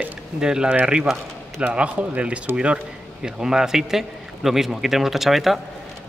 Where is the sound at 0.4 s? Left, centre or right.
Centre.